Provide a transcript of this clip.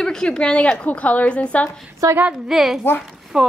Super cute brand. They got cool colors and stuff. So I got this What?